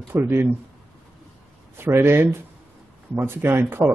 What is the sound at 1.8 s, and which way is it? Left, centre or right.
Speech, right.